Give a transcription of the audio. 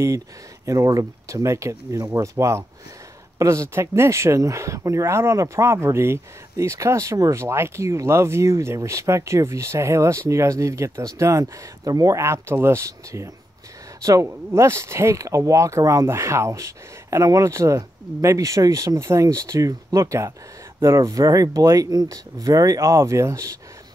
Need in order to make it, worthwhile. But as a technician, when you're out on a property, these customers like you, love you, they respect you. If you say, hey, listen, you guys need to get this done, they're more apt to listen to you. So let's take a walk around the house, and I wanted to maybe show you some things to look at that are very blatant, very obvious.